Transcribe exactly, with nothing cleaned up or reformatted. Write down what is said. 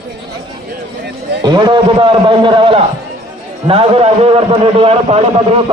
ఏడవ జత వారు బయలుదేరావాల. నాగురు అజయవర్ధన్ రెడ్డి గారు, తాడిపత్రి.